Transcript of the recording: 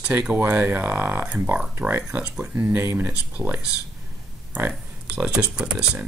Take away embarked, right? And let's put name in its place, right? So let's just put this in.